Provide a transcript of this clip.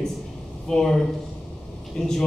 For enjoying.